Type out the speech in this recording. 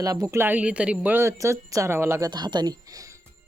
त्याला भूक लागली तरी बळच चारावं लागत हाताने.